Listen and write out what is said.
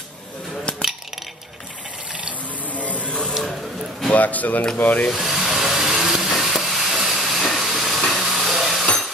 Black cylinder body.